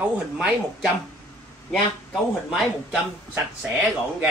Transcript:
Cấu hình máy 100 nha, cấu hình máy 100 sạch sẽ gọn gàng.